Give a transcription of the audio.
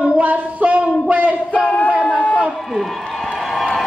Wa Songwe. Songwe, makofi.